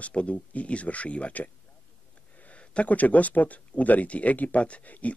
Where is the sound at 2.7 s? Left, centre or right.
Left.